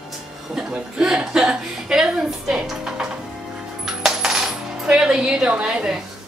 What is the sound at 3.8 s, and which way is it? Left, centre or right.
Coin, centre.